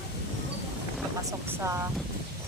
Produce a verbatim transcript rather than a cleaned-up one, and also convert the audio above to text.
Papasok sa.